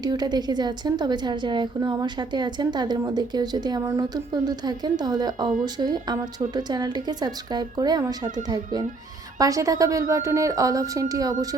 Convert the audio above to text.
ভিডিওটা দেখে যাচ্ছেন, তবে যারা যারা এখনও আমার সাথে আছেন তাদের মধ্যে কেউ যদি আমার নতুন বন্ধু থাকেন তাহলে অবশ্যই আমার ছোট চ্যানেলটিকে সাবস্ক্রাইব করে আমার সাথে থাকবেন। পাশে থাকা বেল বাটনের অল অপশনটি অবশ্যই।